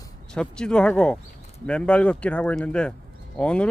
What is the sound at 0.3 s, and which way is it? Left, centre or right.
Speech, centre.